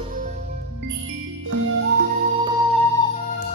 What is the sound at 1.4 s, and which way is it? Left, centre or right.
Music, right.